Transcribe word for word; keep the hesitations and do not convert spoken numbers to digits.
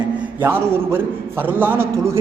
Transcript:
யார் ஒருவர் ஃபர்லான தொழுகை.